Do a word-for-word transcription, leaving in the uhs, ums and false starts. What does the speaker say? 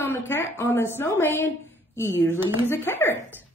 On a car- on a snowman, you usually use a carrot.